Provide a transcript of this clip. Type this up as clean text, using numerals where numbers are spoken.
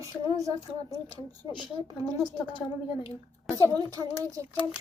Şunu zaten abimin kendisine özel Ben bunu nasıl takacağımı bilemedim. Neyse, bunu kendime çekeceğim.